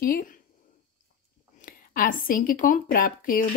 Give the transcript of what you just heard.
Assim que comprar, porque eu